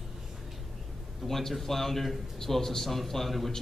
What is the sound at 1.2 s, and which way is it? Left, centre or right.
Speech, centre.